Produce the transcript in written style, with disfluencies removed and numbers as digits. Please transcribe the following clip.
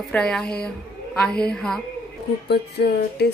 Fry आहे हा खूपच.